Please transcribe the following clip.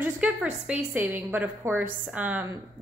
Which is good for space saving, but of course,